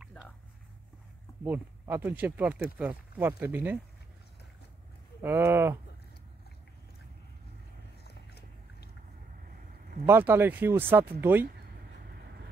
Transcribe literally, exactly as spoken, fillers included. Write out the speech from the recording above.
Da. Bun, atunci e foarte, foarte bine. Uh, Balta Alexiu S A T doi.